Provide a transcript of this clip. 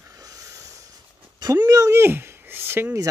분명히 생리상.